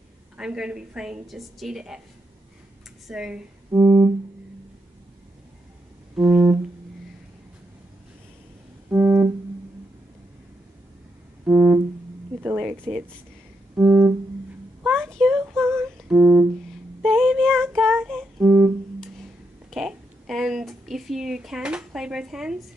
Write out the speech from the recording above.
I'm going to be playing just G to F. So with the lyrics, it's what you want, baby, I got it. Okay, and if you can play both hands,